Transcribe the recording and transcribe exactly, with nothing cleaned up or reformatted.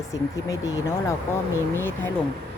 สิ่งที่ไม่ดีเนาะเราก็มีมีดให้หลวง